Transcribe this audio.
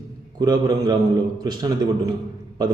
కురువాపురం గ్రామంలో కృష్ణానది ఒడ్డున.